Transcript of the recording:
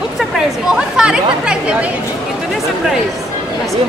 खूब सरप्राइज है, बहुत सारे सरप्राइज है। इतने सरप्राइज।